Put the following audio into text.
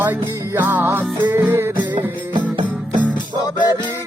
গিয়াছে রে। ভবেরি।